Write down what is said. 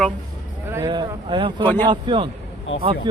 I am from Konya? Afyon. Afyon.